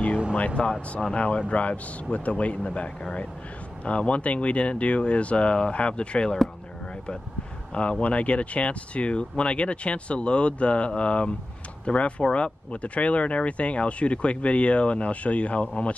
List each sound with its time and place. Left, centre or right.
0.6 s speech: left
7.7 s speech: left